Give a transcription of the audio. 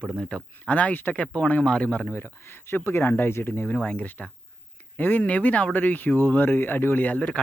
ഇഷ്ടപ്പെടുന്നത് കേട്ടോ. അത് ആ ഇഷ്ടമൊക്കെ എപ്പോൾ വേണമെങ്കിൽ മാറി മറിഞ്ഞ് വരും. പക്ഷെ ഇപ്പോൾ രണ്ടാഴ്ചയായിട്ട് നെവിന് ഭയങ്കര ഇഷ്ടമാണ്. നെവിൻ അവിടെ ഒരു ഹ്യൂമർ അടിപൊളി, നല്ലൊരു.